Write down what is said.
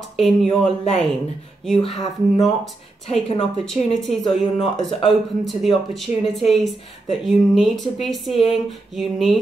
in your lane. You have not taken opportunities, or you're not as open to the opportunities that you need to be seeing, you need